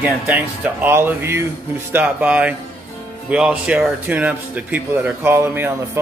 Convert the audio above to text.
Again, thanks to all of you who stopped by. We all share our tune-ups, the people that are calling me on the phone.